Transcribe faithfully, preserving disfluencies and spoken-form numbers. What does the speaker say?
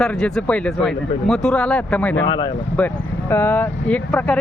सर्जेचं पहिलंच मैदान. पहिलं. मथुर आला आता मैदान. आला, आला. बर, अं, एक प्रकारे.